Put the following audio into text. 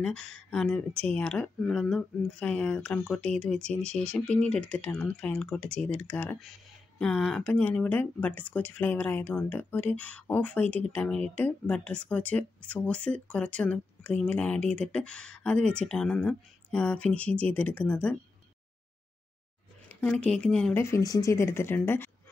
ആണ് ചെയ്യാറ്. നമ്മളൊന്ന് ക്രം കോട്ട് ചെയ്ത് വെച്ചതിന് ശേഷം പിന്നീട് എടുത്തിട്ടാണ് ഒന്ന് ഫൈനൽ കോട്ട് ചെയ്തെടുക്കാറ്. അപ്പം ഞാനിവിടെ butter scotch flavour ആയതുകൊണ്ട് ഒരു ഓഫ് വൈറ്റ് കിട്ടാൻ വേണ്ടിയിട്ട് butter scotch sauce കുറച്ചൊന്ന് ക്രീമിൽ ആഡ് ചെയ്തിട്ട് അത് വെച്ചിട്ടാണൊന്ന് ഫിനിഷിങ് ചെയ്തെടുക്കുന്നത്. അങ്ങനെ കേക്ക് ഞാനിവിടെ ഫിനിഷിങ് ചെയ്തെടുത്തിട്ടുണ്ട്.